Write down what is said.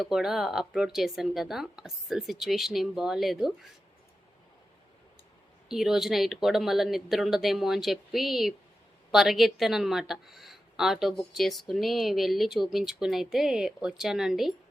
కూడా అప్లోడ్ చేశాను కదా. అస్సలు సిచ్యువేషన్ ఏం బాగాలేదు. ఈరోజు నైట్ కూడా మళ్ళీ నిద్ర ఉండదేమో అని చెప్పి పరిగెత్తాను అనమాట. ఆటో బుక్ చేసుకుని వెళ్ళి చూపించుకుని అయితే వచ్చానండి.